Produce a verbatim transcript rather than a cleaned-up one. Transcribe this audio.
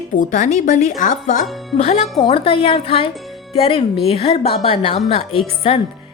પોતાની બલિ આપવા ભલા કોણ તૈયાર થાય? ત્યારે મેહર બાબા નામના એક સંત.